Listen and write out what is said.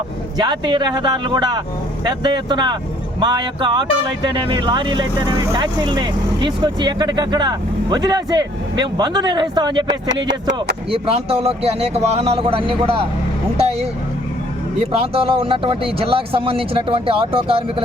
జాతీయ రహదారులు కూడా పెద్ద ఎత్తున మా యొక్క ఆటోలు అయితేనేమి, లారీలు అయితేనేమి, ట్యాక్సీలని తీసుకొచ్చి ఎక్కడికక్కడ వదిలేసి మేము బంద్ నిర్వహిస్తామని చెప్పేసి తెలియజేస్తూ, ఈ ప్రాంతంలోకి అనేక వాహనాలు కూడా అన్నీ కూడా ఉంటాయి. ఈ ప్రాంతంలో ఉన్నటువంటి జిల్లాకు సంబంధించినటువంటి ఆటో కార్మికులు.